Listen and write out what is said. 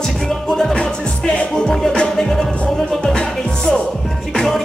지금보다 더 멋진 스텝을 보여줘. 내가 오늘도 널 향해 있어. 길거리.